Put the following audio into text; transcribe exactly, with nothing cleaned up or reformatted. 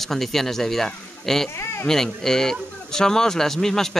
Condiciones de vida. Eh, miren, eh, somos las mismas.